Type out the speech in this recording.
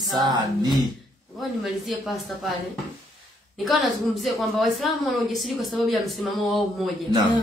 Kanisani. Ngoja nimalizie pasta pale. Nikawa nazungumzia kwamba Waislamu wana ujasiri kwa sababu ya msimamo wao mmoja. Naam.